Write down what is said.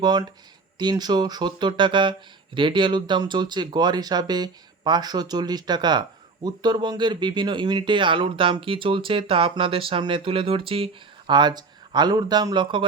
Bond 370 টাকা। Ready আলুর দাম চলছে গড় হিসাবে 540 টাকা। উত্তরবঙ্গের বিভিন্ন ইউনিটে আলুর দাম কী চলছে তা আপনাদের সামনে তুলে ধরছি। আজ আলুর দাম লক্ষ্য।